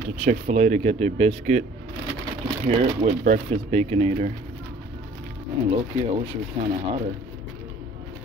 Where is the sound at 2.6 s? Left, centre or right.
Right.